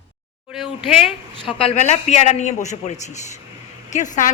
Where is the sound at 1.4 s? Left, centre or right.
Left.